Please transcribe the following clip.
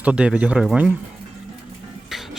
109 гривень.